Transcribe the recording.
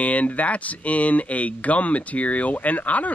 And that's in a gum material, and I don't